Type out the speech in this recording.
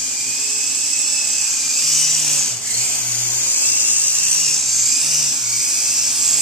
(no speech)